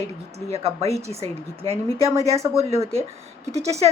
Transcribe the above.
घेतली, एका बाईची साईड घेतली आणि मी त्यामध्ये असं बोलले होते की तिच्या.